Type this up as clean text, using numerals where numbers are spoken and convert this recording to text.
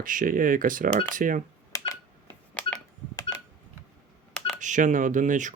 Ще є якась реакція. Ще на одиничку.